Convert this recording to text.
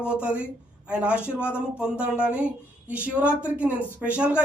పోతుంది. ఆయన ఆశీర్వాదము పొందండి అని ఈ శివరాత్రికి నేను స్పెషల్గా.